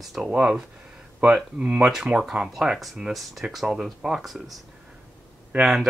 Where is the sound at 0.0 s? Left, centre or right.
Centre.